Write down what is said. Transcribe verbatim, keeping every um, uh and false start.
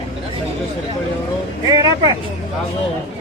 ಸಂಜು ಶಿರ್ಕೊಳ್ಳಿ ಅವರು ಹಾಗೂ.